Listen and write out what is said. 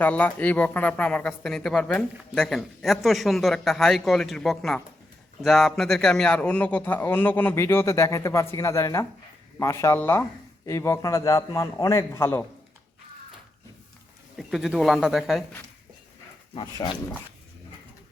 ইনশাআল্লাহ এই বকনাটা আপনারা আমার কাছ থেকে নিতে পারবেন। দেখেন এত সুন্দর একটা হাই কোয়ালিটির বকনা, যা আপনাদেরকে আমি আর অন্য কোথাও অন্য কোনো ভিডিওতে দেখাইতে পারছি কিনা জানি না। মাশাআল্লাহ এই বকনাটা জাতমান অনেক ভালো। একটু যদি ওলানটা দেখাই, মাশাআল্লাহ।